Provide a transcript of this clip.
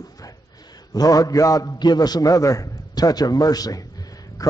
Lord God, give us another touch of mercy.